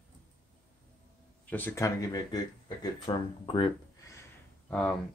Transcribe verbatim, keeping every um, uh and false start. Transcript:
Just to kind of give me a good, a good firm grip. Um,